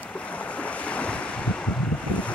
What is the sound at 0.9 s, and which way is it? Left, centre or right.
Waves, left.